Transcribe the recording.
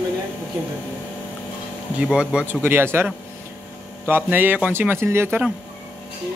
मैंने बुकिंग कर दी है। जी बहुत बहुत शुक्रिया सर। तो आपने ये कौन सी मशीन ली है सर? ये।